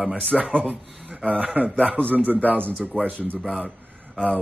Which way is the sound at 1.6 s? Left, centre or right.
Left.